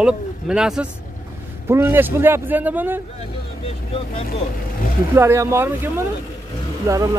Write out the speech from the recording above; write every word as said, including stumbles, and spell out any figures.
Olib minasiz. Pulini nechi pul deyapmiz endi buni? besh million kam bor. Yuklari ham bormikin buni? Yuklari bilan.